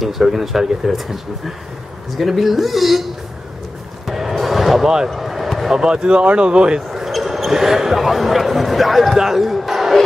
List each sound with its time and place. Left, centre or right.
0.0 s speech: centre
4.1 s music: centre
5.1 s speech: centre; by 6.8 s right
6.9 s speech: centre